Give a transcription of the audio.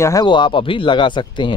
है वो आप अभी लगा सकते हैं।